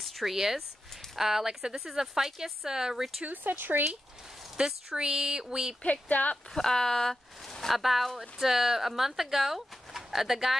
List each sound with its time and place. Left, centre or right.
0.0 s speech: centre
3.3 s speech: right
4.6 s speech: centre
5.9 s speech: left
6.5 s speech: centre
7.7 s speech: centre